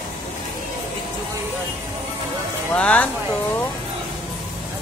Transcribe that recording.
One, two.